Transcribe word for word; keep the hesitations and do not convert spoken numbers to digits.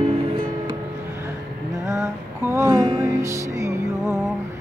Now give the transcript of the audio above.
Na ako'y sa'yo.